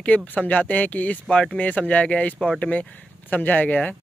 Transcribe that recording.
के समझाते हैं कि इस पार्ट में समझाया गया है, इस पार्ट में समझाया गया है।